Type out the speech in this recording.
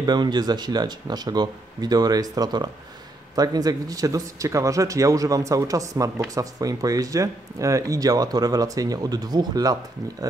Będzie zasilać naszego wideorejestratora. Tak więc jak widzicie, dosyć ciekawa rzecz. Ja używam cały czas Smartboxa w swoim pojeździe i działa to rewelacyjnie od 2 lat.